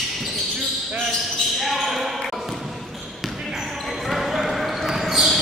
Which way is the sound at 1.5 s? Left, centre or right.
Centre.